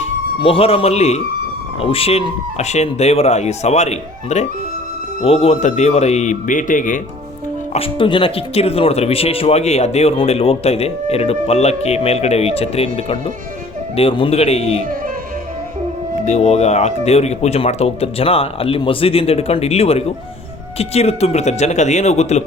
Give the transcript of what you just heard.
ಮೊಹರಮಲ್ಲಿ ಹುಸೇನ್ ಅಶೇನ್ ದೇವರ ಈ ಸವಾರಿ, ಅಂದರೆ ಹೋಗುವಂಥ ದೇವರ ಈ ಬೇಟೆಗೆ ಅಷ್ಟು ಜನ ಕಿಕ್ಕಿರಿದು ನೋಡ್ತಾರೆ. ವಿಶೇಷವಾಗಿ ಆ ದೇವ್ರ ನೋಡಿ ಅಲ್ಲಿ ಹೋಗ್ತಾ ಇದೆ. ಎರಡು ಪಲ್ಲಕ್ಕಿ ಮೇಲ್ಗಡೆ ಈ ಛತ್ರಿ ಹಿಡ್ಕೊಂಡು ದೇವ್ರ ಮುಂದ್ಗಡೆ ಈ ದೇವರಿಗೆ ಪೂಜೆ ಮಾಡ್ತಾ ಹೋಗ್ತಾರೆ ಜನ. ಅಲ್ಲಿ ಮಸೀದಿಯಿಂದ ಹಿಡ್ಕೊಂಡು ಇಲ್ಲಿವರೆಗೂ ಕಿಕ್ಕಿರಿದು ತುಂಬಿರ್ತಾರೆ. ಜನಕ್ಕೆ ಅದೇನೋ ಗೊತ್ತಿಲ್ಲ.